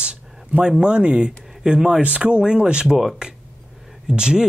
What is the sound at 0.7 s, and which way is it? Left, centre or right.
Speech, right.